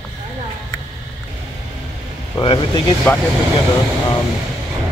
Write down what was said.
So everything is back in together.